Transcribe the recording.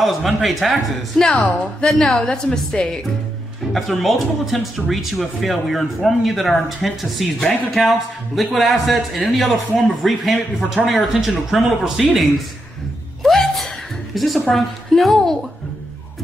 Of unpaid taxes. No, that's a mistake. After multiple attempts to reach you have failed, we are informing you that our intent to seize bank accounts, liquid assets, and any other form of repayment before turning our attention to criminal proceedings. What? Is this a prank? No.